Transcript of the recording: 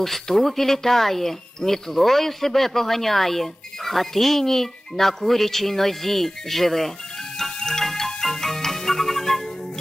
У ступі літає, мітлою себе поганяє, в хатині на курячій нозі живе.